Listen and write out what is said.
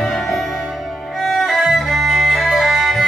(no speech)